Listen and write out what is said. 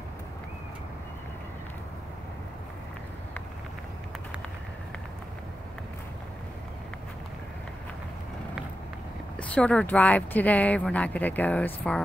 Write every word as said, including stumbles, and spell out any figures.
Shorter drive today. We're not gonna go as far.